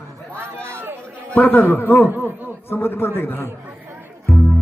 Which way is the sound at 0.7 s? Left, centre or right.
Right.